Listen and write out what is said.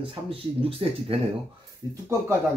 36cm 되네요. 이 뚜껑까지 한